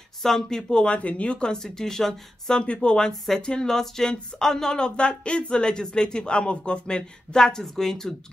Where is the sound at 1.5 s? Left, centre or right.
Centre.